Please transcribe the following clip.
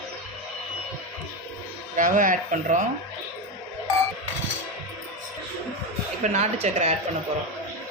ரவை ஆட் பண்ணுறோம். இப்போ நாட்டு சக்கரை ஆட் பண்ண போகிறோம்.